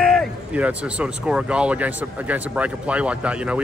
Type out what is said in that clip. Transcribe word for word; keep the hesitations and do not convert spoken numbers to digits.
You know, to sort of score a goal against a, against a break of play like that. You know, we.